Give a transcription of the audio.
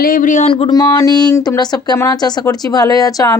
Hello everyone, good morning. তোমরা সব কেমন আছো? আশা করছি ভালোই আছো।